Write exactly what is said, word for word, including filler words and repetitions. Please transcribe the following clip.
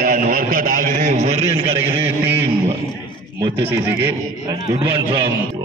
And work out ஆகுது. ஒரு run கிடைக்குது team Muthu சிசிக்கு. Good one from.